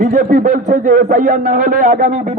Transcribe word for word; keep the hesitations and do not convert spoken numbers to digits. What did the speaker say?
BJP বলছে যে SIR না হলে আগামী।